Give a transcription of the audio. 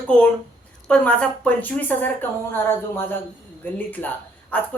कोण? पण माझा 25,000 कमवणारा जो माझा गल्लीतला आज.